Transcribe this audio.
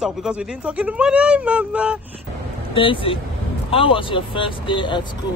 Talk because we didn't talk in the morning, Mama. Daisy, how was your first day at school?